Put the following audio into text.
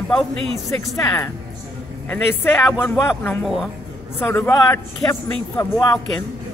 Both knees 6 times. And they say I wouldn't walk no more. So the rod kept me from walking.